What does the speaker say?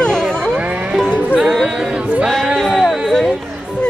Burns, burns.